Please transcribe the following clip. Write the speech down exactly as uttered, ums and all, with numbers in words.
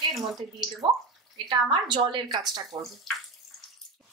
এর মধ্যে দিয়ে দেবো। এটা আমার জলের কাজটা করবে।